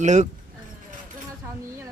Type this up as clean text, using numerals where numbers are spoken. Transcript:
ลึก เรื่องเล่าเช้านี้อะไร